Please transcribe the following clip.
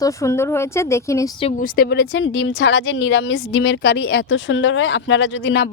সুন্দর হয়েছে দেখে নিশ্চয়ই বুঝতে পেরেছেন। ডিম ছাড়া যে নিরামিষ ডিমের কারি এত সুন্দর হয়, আপনারা যদি না।